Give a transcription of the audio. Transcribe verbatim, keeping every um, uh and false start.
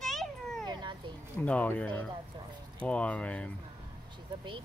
You're not dangerous. Don't say No, you're not. that to her. Well, I mean. She's not. She's a baby.